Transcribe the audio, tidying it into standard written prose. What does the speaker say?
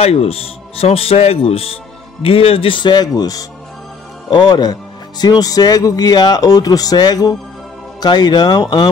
São cegos, guias de cegos. Ora, se um cego guiar outro cego, cairão